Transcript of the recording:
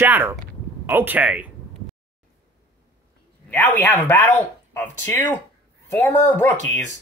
Shatter. Okay. Now we have a battle of two former rookies.